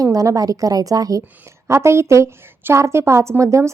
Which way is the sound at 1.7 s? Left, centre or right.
Right.